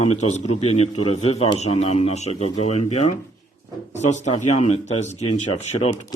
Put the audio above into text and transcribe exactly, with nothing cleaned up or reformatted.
Mamy to zgrubienie, które wyważa nam naszego gołębia. Zostawiamy te zgięcia w środku.